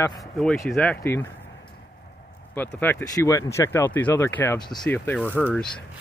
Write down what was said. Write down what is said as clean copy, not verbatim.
The way she's acting, but the fact that she went and checked out these other calves to see if they were hers.